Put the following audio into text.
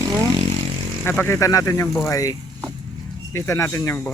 Oh, napakita natin yung buhay. Kita natin yung buhay.